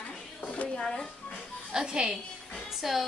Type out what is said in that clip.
Brianna. Okay, so.